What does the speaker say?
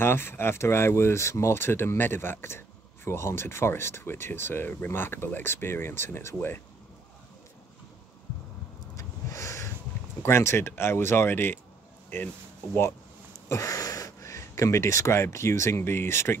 Half after I was mortared and medevaced through a haunted forest, which is a remarkable experience in its way. Granted, I was already in what can be described using the strict